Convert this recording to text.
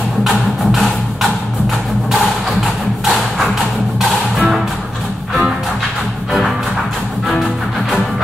(no speech)